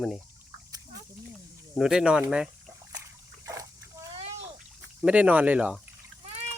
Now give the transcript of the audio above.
มื้อนี้ หนูได้นอนไหม ไม่ได้นอนเลยเหรอ? ไม่